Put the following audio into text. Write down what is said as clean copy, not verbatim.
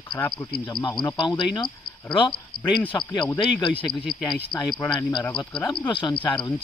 खराब प्रोटिन जम्मा हुन पाउँदैन र ब्रेन सक्रिय हुँदै गइसकेपछि त्यहाँ स्नायु प्रणालीमा रगतको राम्रो सञ्चार हुन्छ।